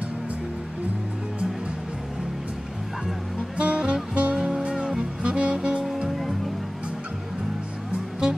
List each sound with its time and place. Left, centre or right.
3.5 s music: right
6.0 s music: centre